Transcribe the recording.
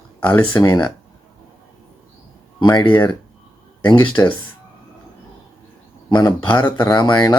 ఆలస్యమైన my dear youngsters, మన భారత రామాయణ.